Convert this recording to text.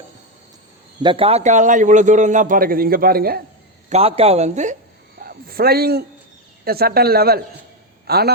இந்த காக்காலாம் இவ்வளோ தூரம் தான் பறக்குது. இங்கே பாருங்கள், காக்கா வந்து flying certain level. ஆனால்